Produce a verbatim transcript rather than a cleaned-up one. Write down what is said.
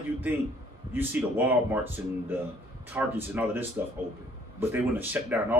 You think you see the Walmarts and the Targets and all of this stuff open, but they want to shut down all.